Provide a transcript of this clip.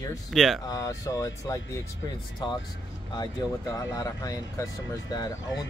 Years. Yeah. So it's like the experience talks. I deal with a lot of high-end customers that own